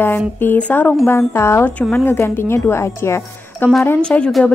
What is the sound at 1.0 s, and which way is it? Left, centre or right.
A woman's voice, left.